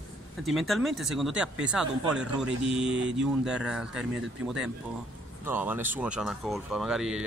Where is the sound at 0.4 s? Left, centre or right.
Centre.